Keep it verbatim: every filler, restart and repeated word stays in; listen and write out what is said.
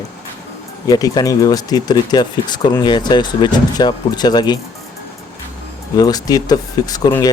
या ठिकाणी व्यवस्थितरित्या फिक्स करून घ्यायचा आहे. शुभेच्छुकच्या पुढच्या जागी व्यवस्थित फिक्स करून घ्यायचं.